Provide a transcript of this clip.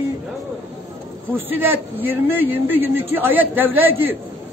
Fussilet 20, 21, 22 ayet devreye gir.